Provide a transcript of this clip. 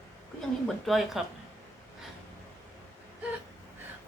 ก็ยังมีบ่จ้อยครับ